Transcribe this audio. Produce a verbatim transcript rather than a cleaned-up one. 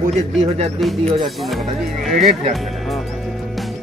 କହୁଛେ ଦୁଇ ହଜାର ଦୁଇ ଦୁଇ ହଜାର ତିନି କଥା ଏଡ଼େ ଥିଲା। ହଁ।